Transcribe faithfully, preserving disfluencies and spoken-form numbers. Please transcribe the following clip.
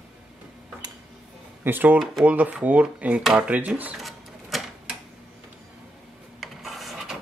Install all the four ink cartridges.